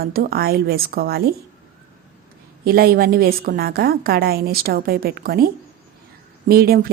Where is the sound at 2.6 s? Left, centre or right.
Right.